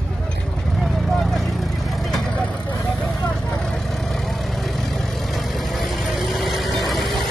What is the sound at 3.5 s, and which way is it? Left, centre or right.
Vehicle, centre.